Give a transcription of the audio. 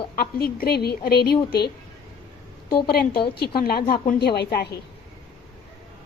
आपली gravy ready होते तोपर्यंत चिकनला झाकून ठेवायचं आहे.